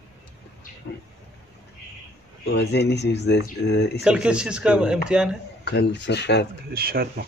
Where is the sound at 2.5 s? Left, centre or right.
Left.